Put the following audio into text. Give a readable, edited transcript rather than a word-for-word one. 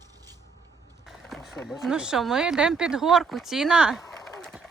Ну що, ми йдемо під горку, Тіна.